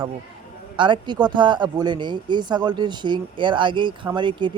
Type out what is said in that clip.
আরেকটি কথা বলে নেই, এই ছাগলটির শিং এর আগেই খামারে কেটে।